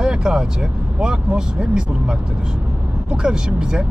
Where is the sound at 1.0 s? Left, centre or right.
Centre.